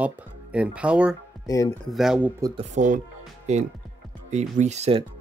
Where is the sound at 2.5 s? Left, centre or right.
Right.